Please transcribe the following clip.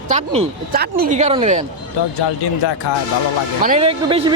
চাটনি, চাটনি কি কারণে দেন? টক ঝাল ডিম দেখায় ভালো লাগে। মানে এটা একটু বেশি।